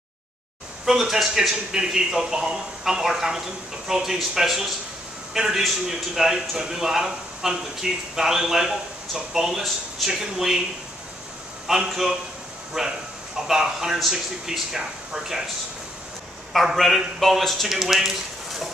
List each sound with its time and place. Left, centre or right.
0.8 s a man's voice: centre
11.6 s a man's voice: centre
16.7 s speech: centre